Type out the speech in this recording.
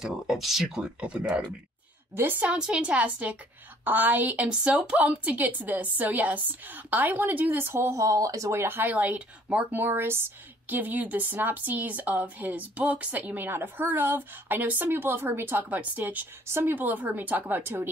Of Secret of Anatomy. This sounds fantastic. I am so pumped to get to this. So yes, I want to do this whole haul as a way to highlight Mark Morris, give you the synopses of his books that you may not have heard of. I know some people have heard me talk about Stitch. Some people have heard me talk about Toady.